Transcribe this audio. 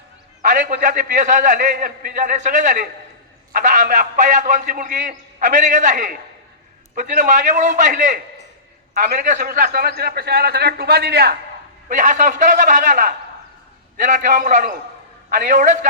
अनेक होत्या, ते PSI झाले, MP झाले, सगळे झाले. आता आप्पा यादवांची मुलगी अमेरिकेत आहे, पण तिने मागे वळून पाहिले. अमेरिका सर्व्हिस असताना तिने आपल्या शाळेला सगळ्या टुबा दिल्या. म्हणजे हा संस्काराचा भाग आला. ध्यानात ठेवा मुलांनो. आणि एवढंच.